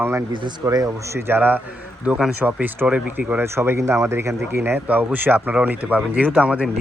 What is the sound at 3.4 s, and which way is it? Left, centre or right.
Speech, right.